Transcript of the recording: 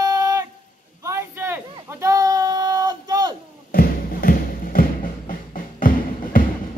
बाएं से कदम चल।